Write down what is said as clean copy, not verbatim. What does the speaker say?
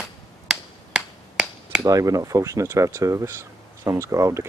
Today we're not fortunate to have two of us. Someone's got hold of the